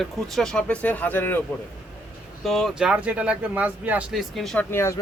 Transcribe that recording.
খুচরা শপে সেল হাজারের উপরে। তো যার যেটা লাগবে মাস্ট বি আসলে স্ক্রিনশট নিয়ে আসবে।